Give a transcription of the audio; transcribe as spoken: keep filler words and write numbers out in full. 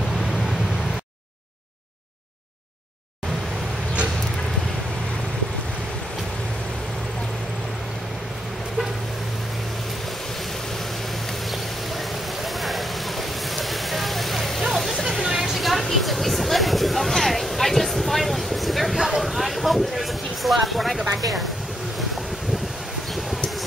No, Elizabeth and I actually got a pizza. We split it. Okay, I just finally, they're probably, I'm hoping there's a piece left when I go back in.